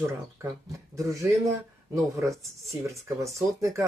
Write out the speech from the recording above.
Журавка, дружина новгород-сіверського сотника.